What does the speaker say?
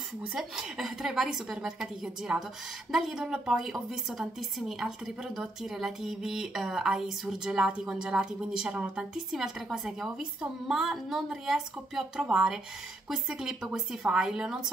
Fuse tra i vari supermercati che ho girato. Da Lidl poi ho visto tantissimi altri prodotti relativi ai surgelati, congelati, quindi c'erano tantissime altre cose che ho visto, ma non riesco più a trovare queste clip, questi file. Non so.